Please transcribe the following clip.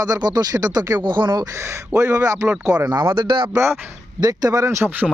বাজার কত সেটা তো কেউ কখনো ওইভাবে আপলোড করে না। আমাদেরটা আপনারা দেখতে পারেন সবসময়।